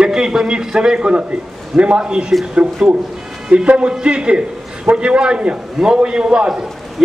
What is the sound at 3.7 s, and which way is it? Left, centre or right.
A man's voice, right.